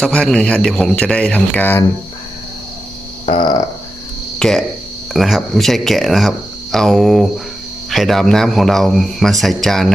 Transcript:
สักพักหนึ่งครับเดี๋ยวผมจะได้ทำการ แกะนะครับ ไม่ใช่แกะนะครับ เอา ไข่ดาวน้ำของเรามาใส่จาน